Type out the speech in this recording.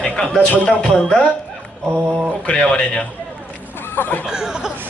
나 전당포 한다. 꼭 그래야만 했냐.